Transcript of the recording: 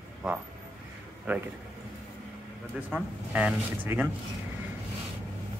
Wow, I like it. Got this one, and it's vegan.